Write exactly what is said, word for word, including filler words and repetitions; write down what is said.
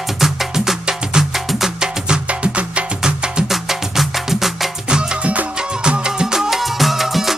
(no speech)